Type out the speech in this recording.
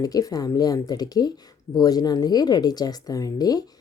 Family అంతటికి భోజనాన్ని ready చేస్తామండి.